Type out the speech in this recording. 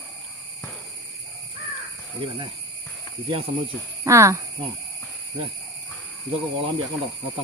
ശരി തന്നെ, ഇത് ഞാൻ സമ്മതിച്ചു. ആ. ഇതൊക്കെ കോളാമ്പിയാ കണ്ടോ?